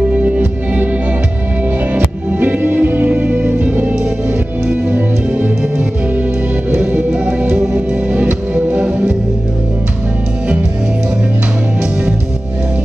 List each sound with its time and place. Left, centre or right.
0.2 s music: right
2.4 s music: right
7.1 s music: centre